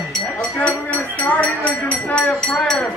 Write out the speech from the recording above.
Okay, we're going to start. Eli's going to say a prayer.